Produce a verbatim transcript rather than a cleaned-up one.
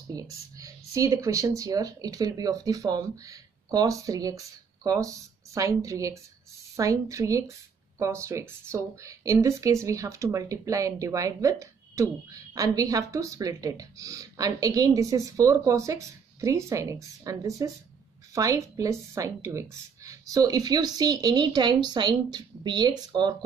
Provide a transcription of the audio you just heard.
Bx. See the questions here, it will be of the form cos three x, cos sine three x, sine three x, cos two x. So in this case we have to multiply and divide with two and we have to split it. And again this is four cos x, three sin x, and this is five plus sin two x. So if you see any time sin bx or